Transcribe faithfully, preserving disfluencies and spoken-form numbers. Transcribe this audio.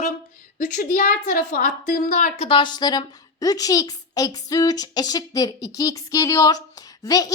üçü diğer tarafa attığımda arkadaşlarım üç x eksi üç eşittir iki x geliyor. Ve